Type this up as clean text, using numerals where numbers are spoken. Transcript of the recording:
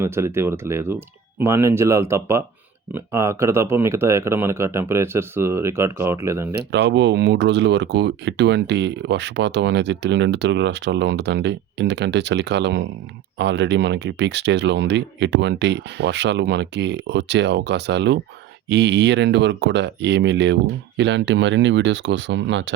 చలి తీవ్రత లేదు. మాన్యం జిల్లాలు తప్ప, అక్కడ తప్ప మిగతా ఎక్కడ మనకు ఆ టెంపరేచర్స్ రికార్డ్ కావట్లేదండి. రాబో 3 రోజుల వరకు ఎటువంటి వర్షపాతం అనేది రెండు తెలుగు రాష్ట్రాల్లో ఉండదండి. ఎందుకంటే చలికాలం ఆల్రెడీ మనకి పీక్ స్టేజ్లో ఉంది. ఎటువంటి వర్షాలు మనకి వచ్చే అవకాశాలు ఈ ఇయర్ ఎండ్ వరకు కూడా ఏమీ లేవు. ఇలాంటి మరిన్ని వీడియోస్ కోసం నా